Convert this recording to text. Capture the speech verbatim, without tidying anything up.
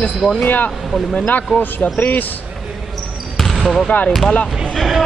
Στη γωνία, Πολυμενάκος για τρεις. Στο δοκάρι η μπάλα.